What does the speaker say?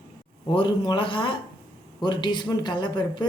ஒரு மிளகா, 1 டீஸ்பூன் கடலப்பருப்பு,